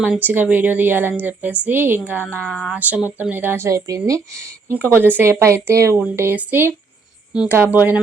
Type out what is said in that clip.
మంచిగా వీడియో తీయాలని చెప్పేసి ఇంకా నా ఆశ మొత్తం నిరాశ అయిపోయింది. ఇంకా కొద్దిసేపు అయితే ఉండేసి ఇంకా భోజనం.